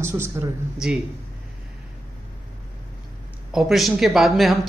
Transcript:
महसूस कर रहे हैं? जी, ऑपरेशन के बाद में हम।